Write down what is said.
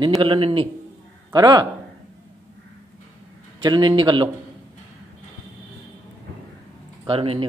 निन्नी कर लो, निन्नी करो, चलो निन्नी कर लो, करो निन्नी।